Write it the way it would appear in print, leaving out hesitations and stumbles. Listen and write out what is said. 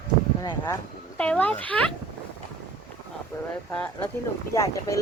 ไปไหนคะ ไปไหว้พระ อ๋อไปไหว้พระ แล้วที่หนูอยากจะไป